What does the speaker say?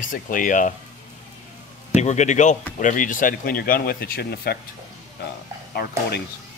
Basically, I think we're good to go. Whatever you decide to clean your gun with, it shouldn't affect our coatings.